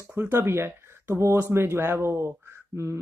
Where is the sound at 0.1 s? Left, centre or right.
Right.